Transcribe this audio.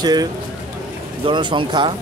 জনসংখ্যা।